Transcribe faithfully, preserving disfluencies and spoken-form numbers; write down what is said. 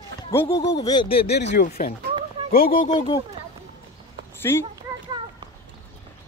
Go, go, go. Where, there, there is your friend. Go, go, go, go. See?